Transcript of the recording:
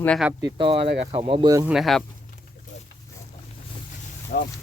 นะครับ ติดต่อแล้วก็เข้ามาเบิงนะครับ